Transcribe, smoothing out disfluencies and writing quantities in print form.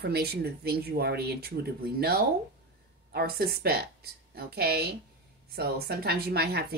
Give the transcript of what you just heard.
Confirmation of the things you already intuitively know or suspect, okay? So sometimes you might have to